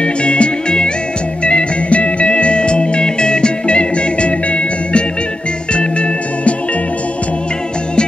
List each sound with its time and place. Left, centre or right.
0.0 s music: left